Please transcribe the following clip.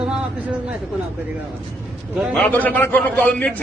मामा पिसळत नाही कोणा कधी गावात. मला दोषपणा करू नको, अजून नीट.